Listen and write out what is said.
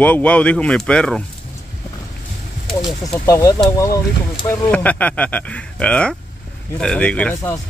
Wow, wow, dijo mi perro. Oye, esa está buena, guau, dijo mi perro. ¿Verdad? Mira, te digo, mira.